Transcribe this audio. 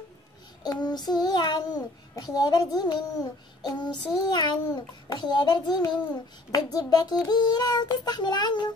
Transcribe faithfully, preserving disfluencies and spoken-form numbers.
امشي عنه روح يا بردي منه، امشي عنه روح يا بردي منه، دي الدبة كبيرة وتستحمل عنه.